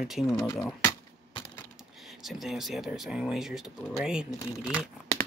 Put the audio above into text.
Entertainment logo. Same thing as the others. Anyways, here's the Blu-ray and the DVD.